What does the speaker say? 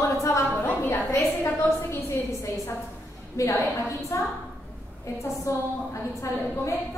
No está abajo, ¿no? Mira, 13, 14, 15, 16, exacto. Mira, ¿ves? Aquí está. Estas son, aquí está el cometa.